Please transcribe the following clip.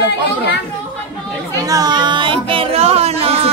No, es que rojo no.